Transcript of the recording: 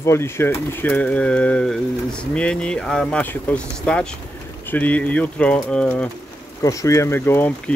Woli się i się zmieni, a ma się to stać, czyli jutro koszujemy gołąbki.